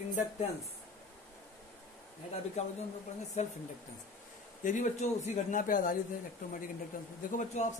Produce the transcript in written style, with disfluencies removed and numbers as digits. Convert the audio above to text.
Inductance. नया topic क्या बच्चों हम लोग पढ़ेंगे सेल्फ इंडक्टेंस। ये भी बच्चों उसी घटना पे आधारित है, इलेक्ट्रोमैग्नेटिक इंडक्टेंस। देखो बच्चों, आप।